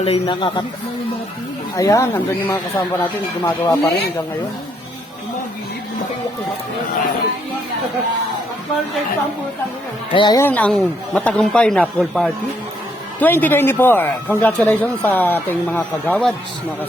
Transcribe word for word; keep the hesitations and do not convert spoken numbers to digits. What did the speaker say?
Nakaka... Ayan, nandun yung mga kasama natin, gumagawa pa rin hanggang ngayon. Kaya yan ang matagumpay na pool party twenty twenty-four. Congratulations sa ating mga kagawad, mga.